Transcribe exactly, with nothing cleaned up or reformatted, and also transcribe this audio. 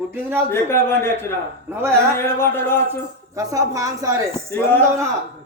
कुठली दिनाल तू? ఎక్కడ బండి వచ్చినా? నవ్వా? నేను ఏడు పంట కావచ్చు. कसा भांग सारे. ఇగో. ना.